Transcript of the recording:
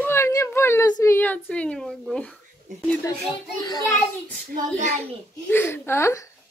Ой, мне больно смеяться, я не могу. Ногами. А?